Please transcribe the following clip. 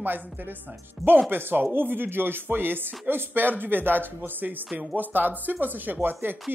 Mais interessante. Bom, pessoal, o vídeo de hoje foi esse. Eu espero de verdade que vocês tenham gostado. Se você chegou até aqui,